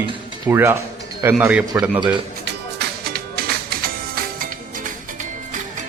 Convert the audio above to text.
പുഴ എന്നറിയപ്പെടുന്നത്.